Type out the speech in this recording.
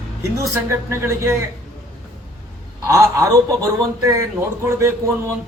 ಹಿಂದೂ ಸಂಘಟನೆಗಳಿಗೆ ಆ ಆರೋಪ ಬರುವಂತೆ ನೋಡ್ಕೊಳ್ಬೇಕು ಅನ್ನುವಂಥ.